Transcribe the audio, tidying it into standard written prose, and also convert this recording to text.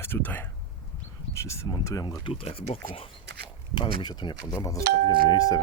Jest tutaj. Wszyscy montują go tutaj z boku. Ale mi się to nie podoba. Zostawiłem miejsce.